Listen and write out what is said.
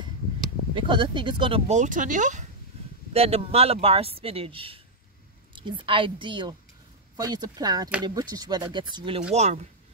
Because I think it's going to bolt on you, then the Malabar spinach is ideal for you to plant when the British weather gets really warm.